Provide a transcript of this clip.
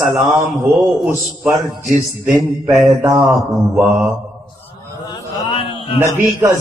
सलाम हो उस पर जिस दिन पैदा हुआ। नबी का।